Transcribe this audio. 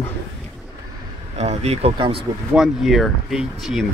Vehicle comes with 1 year, 18.